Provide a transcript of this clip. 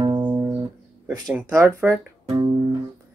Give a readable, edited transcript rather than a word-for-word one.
Fifth string third fret.